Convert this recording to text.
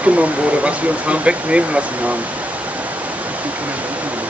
Genommen wurde, was wir uns haben wegnehmen lassen haben.